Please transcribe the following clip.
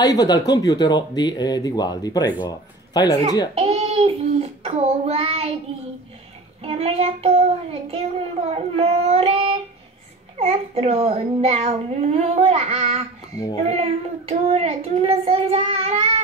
Live dal computer di Gualdi. Prego, fai la regia. Enrico Gualdi è mangiatore di un amore, altro da un mura, una mottura di una zanzara.